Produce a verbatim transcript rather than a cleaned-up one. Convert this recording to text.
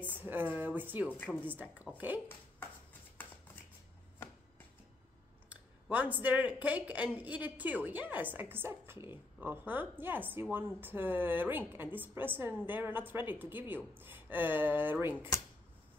Uh, with you from this deck, okay? Wants their cake and eat it too. Yes, exactly. Uh-huh. Yes, you want a ring, and this person, they are not ready to give you a ring.